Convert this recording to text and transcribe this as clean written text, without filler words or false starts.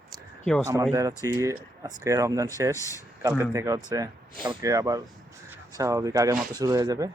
কি অবস্থা ভাই? আমাদের হচ্ছে আজকে রমজান শেষ, কালকে থেকে হচ্ছে, কালকে আবার স্বাভাবিক আগের মতো শুরু হয়ে যাবে।